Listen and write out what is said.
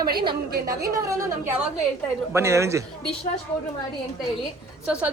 ಮಾಡಿ ನಮ್ಗೆ ನವೀನ್ ಅವರನ್ನು ನಮ್ಗೆ ಯಾವಾಗ್ಲೂ ಹೇಳ್ತಾ ಇದ್ರು, ಬನ್ನಿ Naveen G. Dish wash powder ಮಾಡಿ ಅಂತ ಹೇಳಿ. ಸೊ ಸ್ವಲ್ಪ.